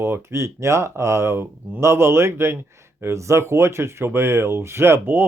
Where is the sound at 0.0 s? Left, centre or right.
Right.